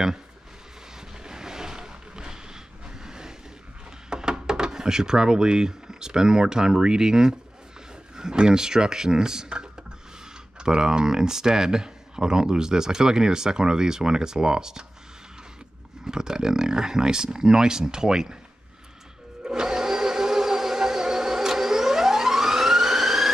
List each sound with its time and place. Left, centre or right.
1.2 s vehicle: right
4.1 s speech: right
10.6 s speech: right
16.1 s speech: right
19.4 s a sound: right